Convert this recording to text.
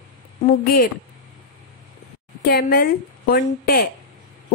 ಮುಗೇರ್. ಕೆಮೆಲ್, ಒಂಟೆ.